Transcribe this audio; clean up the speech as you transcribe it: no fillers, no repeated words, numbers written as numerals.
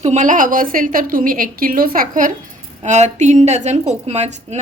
तुम्हाला हवं असेल तर तुम्ही 1 किलो साखर 3 डझन कोकमांना.